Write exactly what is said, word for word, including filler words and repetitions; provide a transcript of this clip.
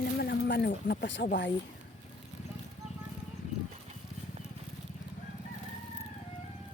Naman ang manok na pasaway.